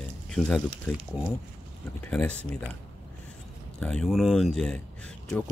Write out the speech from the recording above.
균사도 붙어 있고 이렇게 변했습니다. 자, 요거는 이제 조금.